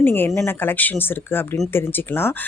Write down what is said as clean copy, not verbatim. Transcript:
நீங்கள் என்னென்ன கலெக்ஷன்ஸ் இருக்குது அப்படின்னு தெரிஞ்சுக்கலாம்.